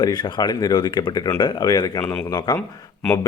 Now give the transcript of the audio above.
പരീക്ഷാ ഹാളിൽ നിരോധിക്കപ്പെട്ടിട്ടുണ്ട്. അവ ഏതൊക്കെയാണെന്ന് നമുക്ക് നോക്കാം. മൊബൈൽ.